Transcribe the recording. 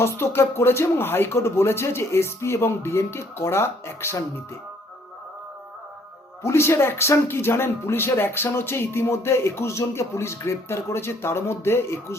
হস্তক্ষেপ করেছে এবং হাইকোর্ট বলেছে যে এসপি এবং ডিএমকে কড়া অ্যাকশন নিতে। পুলিশের অ্যাকশন কি জানেন? পুলিশের অ্যাকশন হচ্ছে ইতিমধ্যে 21 জনকে পুলিশ গ্রেপ্তার করেছে, তার মধ্যে 21